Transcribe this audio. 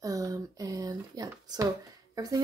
And yeah, so everything.